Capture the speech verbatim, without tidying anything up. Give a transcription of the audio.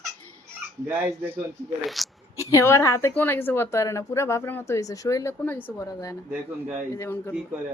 Guys দেখুন কি করে। ওর হাতে কোনো কিছু করতে পারে না, পুরো বাপের মতো হয়েছে, শরীরে কোনো কিছু করা যায় না। দেখুন গাইস কি করে।